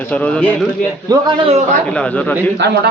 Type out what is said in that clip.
सर्वजण मिळून पार्टीला हजर राहतील.